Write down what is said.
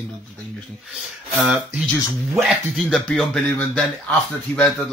The English thing. He just whacked it in the beer, unbelievable. And then after that he went.